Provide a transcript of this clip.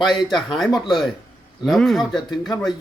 ใบจะหายหมดเลย แล้วข้าวจะถึงขั้นว่า